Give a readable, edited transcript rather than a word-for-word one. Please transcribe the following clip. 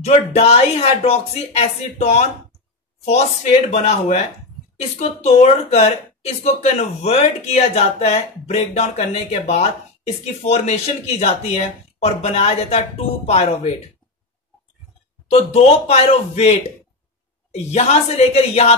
जो die hydroxy acetone phosphate बना हुआ है, इसको तोड़कर इसको कन्वर्ट किया जाता है, ब्रेक डाउन करने के बाद इसकी फॉर्मेशन की जाती है और बनाया जाता है 2 पायरुवेट। तो 2 पायरुवेट यहां से लेकर यहां।